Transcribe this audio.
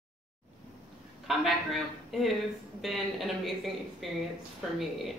Combat Group has been an amazing experience for me.